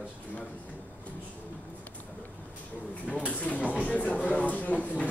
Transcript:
Кімнаті вирішували. Судовому засіданні оголошується перерва.